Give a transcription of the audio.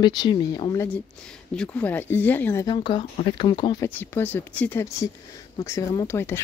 Dessus, mais on me l'a dit. Du coup, voilà, hier, il y en avait encore. En fait, comme quoi, en fait, ils posent petit à petit. Donc, c'est vraiment toi et ta